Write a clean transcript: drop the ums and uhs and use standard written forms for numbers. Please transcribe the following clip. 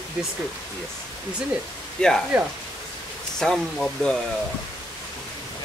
District. Yes. Isn't it? Yeah. Yeah. Some of the